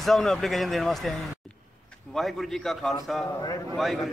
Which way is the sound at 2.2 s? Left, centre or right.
Centre.